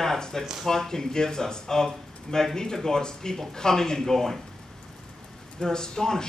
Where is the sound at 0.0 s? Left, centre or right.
Centre.